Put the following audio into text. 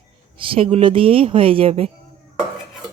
সেগুলো দিয়েই হয়ে যাবে।